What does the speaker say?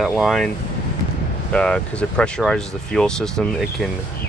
That line, because it pressurizes the fuel system, it can